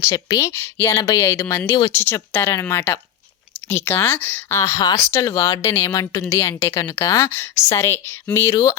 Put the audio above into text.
చెప్పి 85 మంది వచ్చి చెప్తారనమాట. ఇక ఆ హాస్టల్ వార్డెన్ ఏమంటుంది అంటే కనుక, సరే మీరు